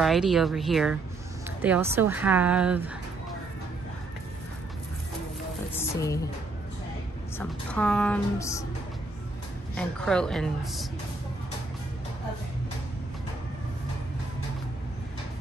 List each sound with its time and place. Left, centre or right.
0.0 s a woman's voice: centre
5.8 s speech: centre
7.3 s a woman's voice: centre
9.8 s a woman's voice: centre